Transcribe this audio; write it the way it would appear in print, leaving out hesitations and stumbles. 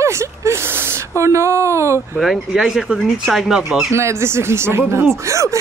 Oh no. Marijn, jij zegt dat het niet zeiknat was. Nee, het is ook niet zeiknat. Maar mijn broek.